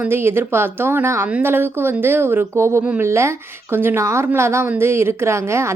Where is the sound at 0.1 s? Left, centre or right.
Right.